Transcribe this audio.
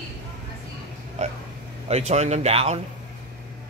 Are you turning them down?